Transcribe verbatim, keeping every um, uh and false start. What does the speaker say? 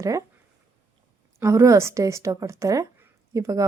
ಅವರು ಅಷ್ಟೇ ಇಷ್ಟಪಡ್ತಾರೆ. ಇವಾಗ.